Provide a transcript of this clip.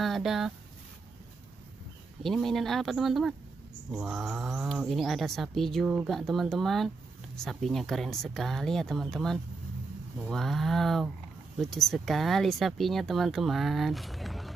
Ada. Ini mainan apa teman-teman? Wow, ini ada sapi juga teman-teman. Sapinya keren sekali ya teman-teman. Wow, lucu sekali sapinya teman-teman.